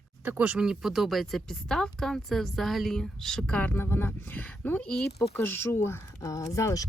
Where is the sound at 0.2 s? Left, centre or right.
Centre.